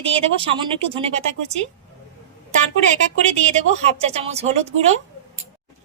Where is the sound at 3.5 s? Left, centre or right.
Centre.